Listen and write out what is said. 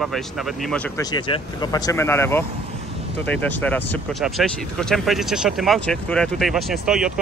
wejść, nawet mimo że ktoś jedzie. Tylko patrzymy na lewo. Tutaj też teraz szybko trzeba przejść. I tylko chciałem powiedzieć jeszcze o tym aucie, które tutaj właśnie stoi, odkąd